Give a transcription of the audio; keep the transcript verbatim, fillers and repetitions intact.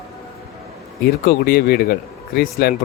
இருக்கக்கூடிய வீடுகள் கிரீஸ்லேண்ட்.